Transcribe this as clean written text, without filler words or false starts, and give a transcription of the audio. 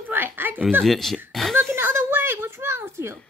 Right. I'm looking the other way. What's wrong with you?